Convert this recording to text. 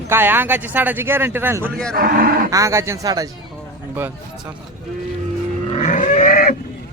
काय अंगाची साडाची गॅरंटी राहील ना? अंगाची आणि साडाची. बर, चाल.